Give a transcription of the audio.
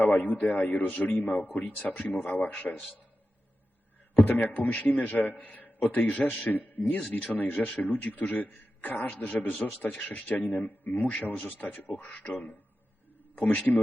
Cała Judea, Jerozolima, okolica przyjmowała chrzest. Potem jak pomyślimy, że o tej rzeszy, niezliczonej rzeszy ludzi, którzy każdy, żeby zostać chrześcijaninem, musiał zostać ochrzczony. Pomyślimy